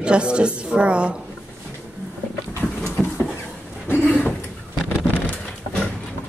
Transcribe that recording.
Justice for all.